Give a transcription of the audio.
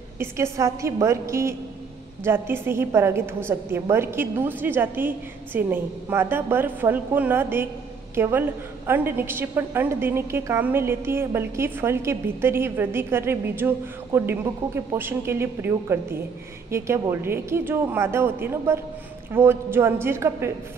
इसके साथ ही बर की जाति से ही परागित हो सकती है, बर की दूसरी जाति से नहीं। मादा बर फल को न दे केवल अंड निक्षेपण अंड देने के काम में लेती है, बल्कि फल के भीतर ही वृद्धि कर रहे बीजों को डिंबकों के पोषण के लिए प्रयोग करती है। ये क्या बोल रही है कि जो मादा होती है ना बर, वो जो अंजीर का